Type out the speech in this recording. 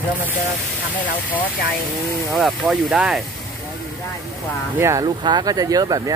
แล้วมันจะทำให้เราท้อใจ เอาแบบพออยู่ได้ พออยู่ได้ดีกว่า เนี่ยลูกค้าก็จะเยอะแบบเนี้ย